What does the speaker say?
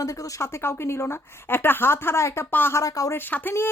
ওনাদেরকে তো সাথে কাউকে নিল না, একটা হাত হারা একটা পা হারা কাউরের সাথে নিয়ে।